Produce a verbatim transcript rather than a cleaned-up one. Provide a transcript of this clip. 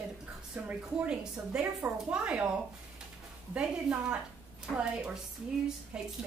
Some recordings. So there for a while, they did not play or use Kate Smith.